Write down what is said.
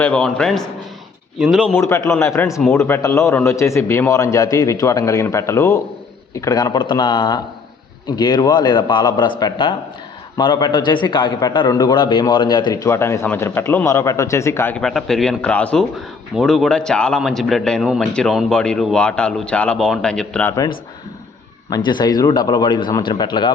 బాగుంది ఫ్రెండ్స్. ఇందులో 3 పెట్టలు ఉన్నాయి ఫ్రెండ్స్. 3 పెట్టల్లో 2 వచ్చేసి భీమవరం జాతి రిచ్ వాటం కలిగిన పెట్టలు. ఇక్కడ కనపడుతున్న గేరువా లేదా పాలబ్రాస్ పెట్ట, మరో పెట్ట వచ్చేసి కాకిపెట్ట. 2 కూడా భీమవరం జాతి రిచ్ వాటానికి సంబంధించిన పెట్టలు. మరో పెట్ట వచ్చేసి కాకిపెట్ట పెరువియన్ క్రాసు. 3 కూడా చాలా మంచి బ్లడ్ లైను, మంచి రౌండ్ బాడీలు, వాటాలు చాలా బాగుంటాయని చెప్తున్నారు ఫ్రెండ్స్. మంచి సైజులు, డబుల్ బాడీలకు సంబంధించిన పెట్టలుగా.